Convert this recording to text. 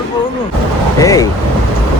പോകുന്നു. ഏയ്.